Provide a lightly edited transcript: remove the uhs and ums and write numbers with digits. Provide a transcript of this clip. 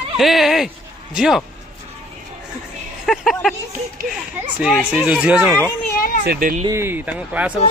ହେ ଝିଅ, ସେ ଯୋଉ ଝିଅ ଜଣକ, ସେ ଡେଲି ତାଙ୍କ କ୍ଲାସ୍।